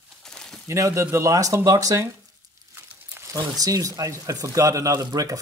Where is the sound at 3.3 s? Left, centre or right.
Right.